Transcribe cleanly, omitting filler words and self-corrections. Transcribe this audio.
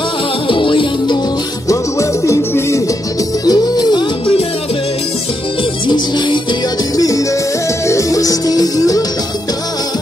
Oi, amor. Quando eu te vi a primeira vez, Me diz, vai. Te admirei. Eu gostei, viu?